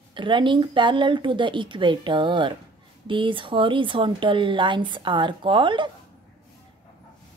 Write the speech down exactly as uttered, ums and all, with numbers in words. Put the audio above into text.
Running parallel to the equator. These horizontal lines are called.